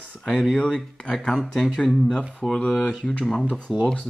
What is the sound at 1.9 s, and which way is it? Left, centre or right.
Speech, centre.